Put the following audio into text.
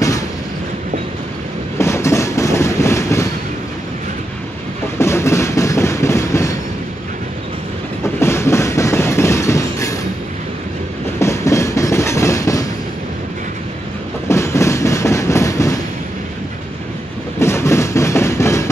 (no speech)